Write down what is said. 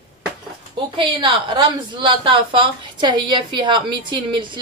وكاينه رمز اللطافه حتى هي فيها 200 مل.